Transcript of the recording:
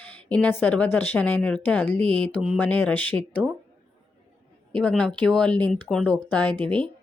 ಇನ್ನು ಸರ್ವದರ್ಶನ ಏನಿರುತ್ತೆ ಅಲ್ಲಿ ತುಂಬಾ ರಶ್ ಇತ್ತು. ಇವಾಗ ನಾವು ಕ್ಯೂ ಅಲ್ಲಿ ನಿಂತ್ಕೊಂಡು ಹೋಗ್ತಾ ಇದ್ದೀವಿ.